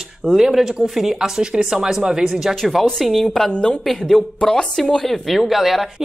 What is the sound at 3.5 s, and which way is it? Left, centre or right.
Speech, centre.